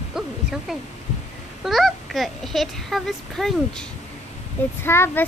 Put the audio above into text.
Oh, it's open. Look, it have a sponge. It have a